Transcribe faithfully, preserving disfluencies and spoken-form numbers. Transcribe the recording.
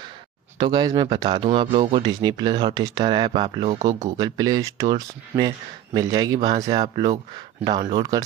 तो गाइज़ मैं बता दूं आप लोगों को Disney plus Hotstar app आप लोगों को Google play store में मिल जाएगी, वहां से आप लोग डाउनलोड कर।